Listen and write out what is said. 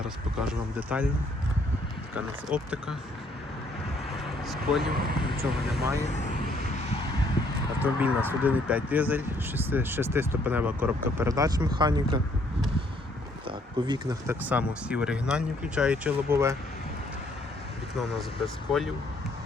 Зараз покажу вам детально. Така у нас оптика. Сколів нічого немає. Автомобіль у нас 1,5 дизель, шестиступенева коробка передач, механіка. Так, по вікнах так само всі оригінальні, включаючи лобове. Вікно у нас без сколів.